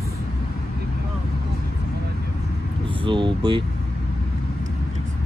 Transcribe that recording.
Зубы.